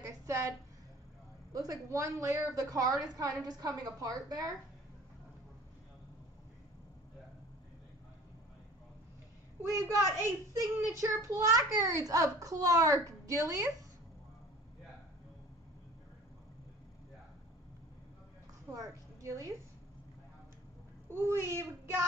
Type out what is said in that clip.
I said, looks like one layer of the card is kind of just coming apart there. We've got a signature placards of Clark Gillies. Clark Gillies. We've got